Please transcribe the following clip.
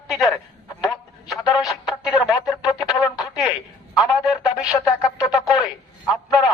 সাধারণ শিক্ষার্থীদের মতের প্রতিফলন ঘটিয়ে আমাদের দাবির সাথে একাত্মতা করে আপনারা।